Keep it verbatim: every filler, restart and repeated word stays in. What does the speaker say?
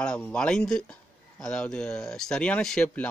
வளைந்து, அதாவது சரியான ஷேப் இல்லாமல்.